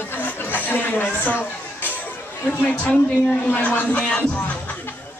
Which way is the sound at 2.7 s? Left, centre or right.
Centre.